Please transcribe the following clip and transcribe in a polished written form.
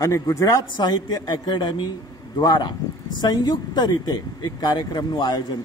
અને ગુજરાત સાહિત્ય એકેડેમી દ્વારા સંયુક્ત રીતે એક કાર્યક્રમનું આયોજન.